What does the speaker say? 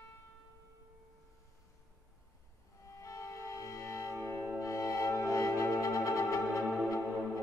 (no speech)